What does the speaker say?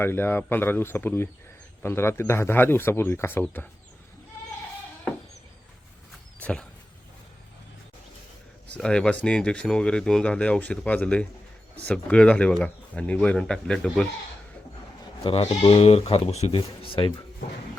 लागल्या 15 दिवसापूर्वी, 15 ते 10 दिवसापूर्वी कसा होता. चला, साहेबासनी इंजेक्शन वगैरे देऊन झाले, औषध पाजले, सगळं झाले बघा. आणि वैरण टाकल्या डबल. तर आता बर खात बसू दे साहेब.